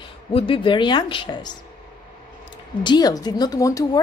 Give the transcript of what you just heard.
would be very anxious. Giles did not want to work.